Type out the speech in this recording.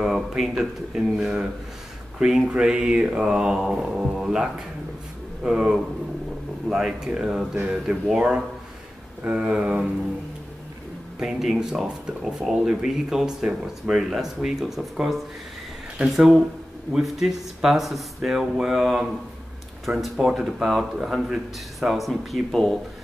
painted in green-gray lack, like the war paintings of all the vehicles. There was very less vehicles, of course. And so with these buses there were transported about 100,000 people.